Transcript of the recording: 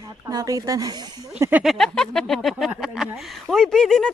Nakita na. Uy, pwede na.